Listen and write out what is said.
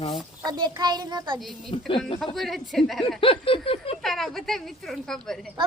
પણ દેખાય નતો. એ મિત્રોને ખબર જ છે, તારા બધા મિત્રોને ખબર છે.